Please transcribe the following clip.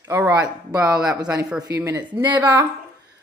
All right, well, that was only for a few minutes. Never.